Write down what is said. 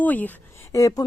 Їх.